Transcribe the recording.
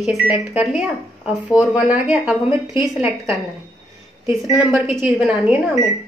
देखिए सेलेक्ट कर लिया। अब 4 1 आ गया। अब हमें 3 सेलेक्ट करना है, तीसरे नंबर की चीज़ बनानी है ना हमें।